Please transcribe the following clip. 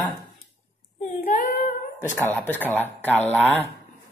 Πες καλά, πες καλά. Καλά.